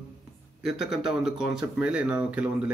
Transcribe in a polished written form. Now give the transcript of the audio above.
ಇರ್ತಕ್ಕಂಥ ಒಂದು ಕಾನ್ಸೆಪ್ಟ್ ಮೇಲೆ ನಾವು ಕೆಲವೊಂದು.